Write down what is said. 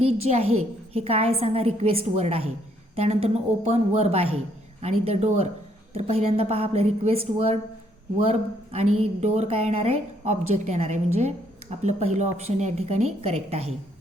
Please जे आहे हे काय आहे सांगा? रिक्वेस्ट वर्ड आहे. त्यानंतर ओपन वर्ब आहे आणि the door. तर पहिल्यांदा पहा, आपलं request word verb आणि डोअर काय येणार आहे? ऑब्जेक्ट येणार आहे. म्हणजे आपलं पहिलं ऑप्शन या ठिकाणी करेक्ट आहे.